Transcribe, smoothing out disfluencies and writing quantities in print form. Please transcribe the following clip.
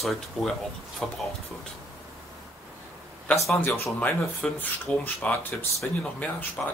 Erzeugt, wo er auch verbraucht wird. Das waren sie auch schon, meine 5 Stromspartipps. Wenn ihr noch mehr Spartipps